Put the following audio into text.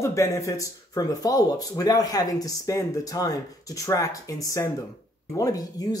The benefits from the follow-ups without having to spend the time to track and send them. You want to be using